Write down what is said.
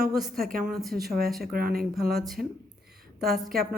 অবস্থা, কেমন আছেন সবাই? আশা করি অনেক ভালো আছেন। তো আজকে আপনার